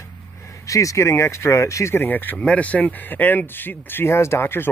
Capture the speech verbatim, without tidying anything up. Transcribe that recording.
She's getting extra, she's getting extra medicine, and she, she has doctor's